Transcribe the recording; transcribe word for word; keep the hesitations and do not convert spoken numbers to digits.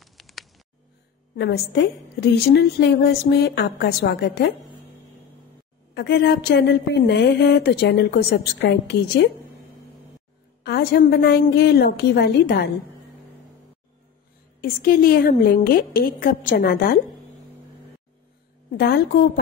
नमस्ते, regional flavours में आपका स्वागत है। अगर आप चैनल पे नए हैं तो चैनल को सब्सक्राइब कीजिए। आज हम बनाएंगे लौकी वाली दाल। इसके लिए हम लेंगे एक कप चना दाल। दाल को।